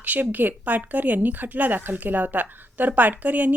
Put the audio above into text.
आक्षेप घेत पाटकर यांनी खटला दाखल केला होता. तर पाटकर यांनी.